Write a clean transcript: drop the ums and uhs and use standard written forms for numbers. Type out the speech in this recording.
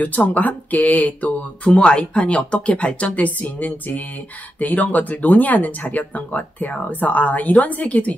요청과 함께 또 부모 아이판이 어떻게 발전될 수 있는지, 네, 이런 것들 논의하는 자리였던 것 같아요. 그래서 아, 이런 세계도.